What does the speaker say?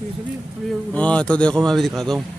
हाँ तो देखो मैं अभी दिखाता हूँ।